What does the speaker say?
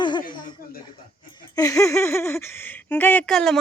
ఇంకా ఎక్కాల.